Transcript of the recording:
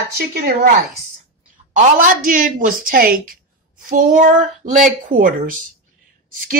Chicken and rice. All I did was take 4 leg quarters, skin.